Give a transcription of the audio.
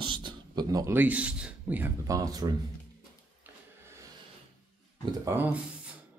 Last but not least, we have the bathroom with a bath.